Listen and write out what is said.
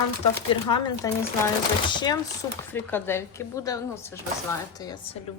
Пергамента, не знаю зачем. Суп фрикадельки буде. Ну, це ж ви знаєте, я це люблю.